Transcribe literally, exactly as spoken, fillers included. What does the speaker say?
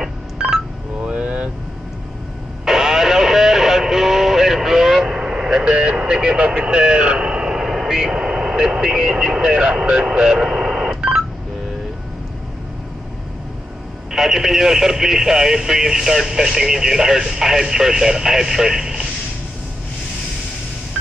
Go ahead. Uh, now, sir, can do airflow and then second officer big testing engine, sir, after, sir. Okay. Uh, Chief Engineer, sir, please, uh, if we start testing engine ahead, ahead first, sir. Ahead first.